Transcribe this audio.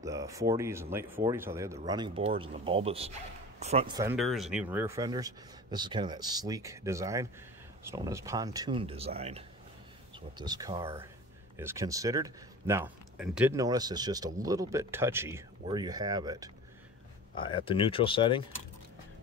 The 40s and late 40s, how they had the running boards and the bulbous front fenders and even rear fenders. This is kind of that sleek design. It's known as pontoon design. That's what this car is considered. Now, and did notice it's just a little bit touchy where you have it at the neutral setting.